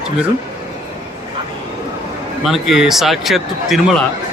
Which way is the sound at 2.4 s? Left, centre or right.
Centre.